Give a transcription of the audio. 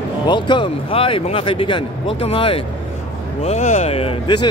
Welcome! Hi mga kaibigan. Welcome, hi. Wow, this is